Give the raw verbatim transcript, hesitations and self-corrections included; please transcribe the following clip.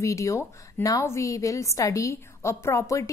Video. Now we will study a property.